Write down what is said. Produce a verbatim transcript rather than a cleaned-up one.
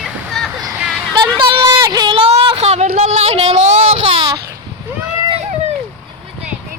เป็นต้นแรกในโลกค่ะ เป็นต้นแรกในโลกค่ะ